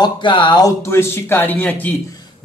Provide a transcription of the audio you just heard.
Toca alto este carinha aqui.